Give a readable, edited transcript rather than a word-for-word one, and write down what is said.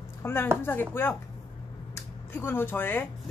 컵라면 순삭했고요. 퇴근 후 저의